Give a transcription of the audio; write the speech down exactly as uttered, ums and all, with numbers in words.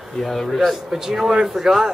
Yeah, the roof's. But you know what I forgot?